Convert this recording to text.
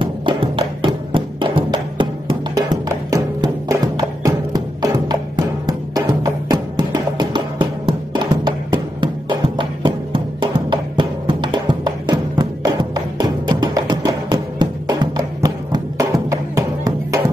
(no speech)